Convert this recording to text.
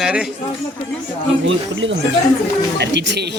अरे. कुठली कंपनी? तिथे.